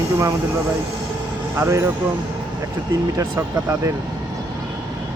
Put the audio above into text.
You Mahmudullah ভাই। আরও এরকম 103 মিটার ছক্কা তাদের।